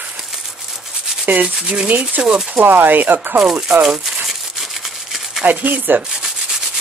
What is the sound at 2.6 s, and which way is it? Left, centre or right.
Speech, right.